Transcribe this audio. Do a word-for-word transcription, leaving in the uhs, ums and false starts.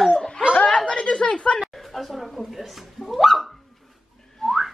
Uh, I'm gonna do something fun now. I just want to record this.